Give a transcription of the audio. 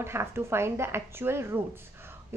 Have to find the actual roots.